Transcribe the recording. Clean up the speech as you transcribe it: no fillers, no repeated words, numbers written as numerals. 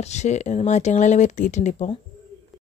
കുറച്ച് മാറ്റങ്ങളെല്ലാം വരുത്തിയിട്ടുണ്ട് ഇപ്പോൾ.